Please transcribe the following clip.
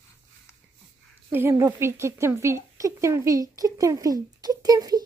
Get them little feet, kick them feet, kick them feet, kick them feet, kick them feet.